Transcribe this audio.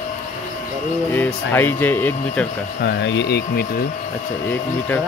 ये साइज है 1 मीटर का। हाँ, ये 1 मीटर। अच्छा, 1 मीटर।